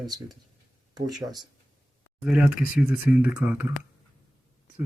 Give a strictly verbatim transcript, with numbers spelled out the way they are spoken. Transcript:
Світить. Получається. Зарядки світиться індикатор. Це.